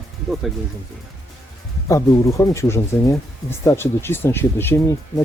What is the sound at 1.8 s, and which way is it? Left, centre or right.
Speech, centre.